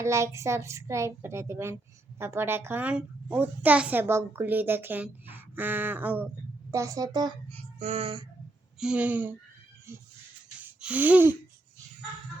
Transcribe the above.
Like subscribe করে দিবেন। তারপর এখন উঠতেছে বকগুলি দেখেন, উঠতেছে তো। হুম।